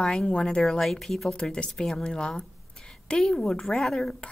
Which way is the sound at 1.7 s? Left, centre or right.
Centre.